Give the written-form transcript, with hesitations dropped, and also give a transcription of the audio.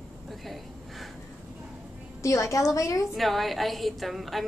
Okay. Do you like elevators? No, I hate them.